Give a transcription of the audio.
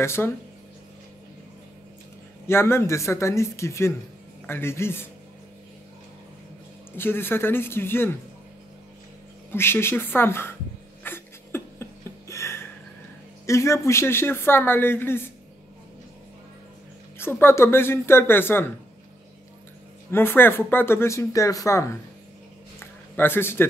Personne. Il y a même des satanistes qui viennent à l'église. Il y a des satanistes qui viennent pour chercher femme. Ils viennent pour chercher femme à l'église. Il ne faut pas tomber sur une telle personne. Mon frère, il ne faut pas tomber sur une telle femme. Parce que si tu es